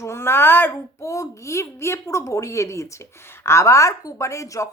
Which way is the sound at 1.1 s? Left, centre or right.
Left.